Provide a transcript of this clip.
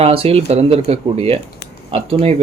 ராசியில் பிறந்திருக்கக்கூடிய அத்துணை.